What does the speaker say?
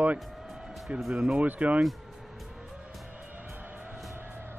Like. Get a bit of noise going.